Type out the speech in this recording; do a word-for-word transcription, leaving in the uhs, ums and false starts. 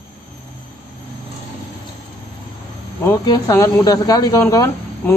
Oke, sangat mudah sekali kawan-kawan.